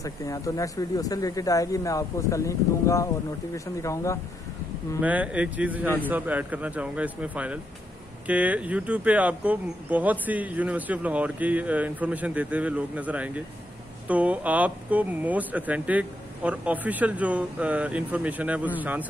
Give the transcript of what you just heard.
सकते हैं। तो नेक्स्ट वीडियो उससे रिलेटेड आएगी, मैं आपको उसका लिंक दूंगा और नोटिफिकेशन दिखाऊंगा। मैं एक चीज़ ईशान साहब ऐड करना चाहूँगा इसमें फाइनल, कि यूट्यूब पे आपको बहुत सी यूनिवर्सिटी ऑफ लाहौर की इंफॉर्मेशन देते हुए लोग नजर आएंगे, तो आपको मोस्ट ऑथेंटिक और ऑफिशियल जो इंफॉर्मेशन है वो ज़ीशान।